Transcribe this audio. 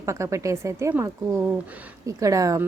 పక్క పెట్టేసి అయితే మాకు ఇక్కడ.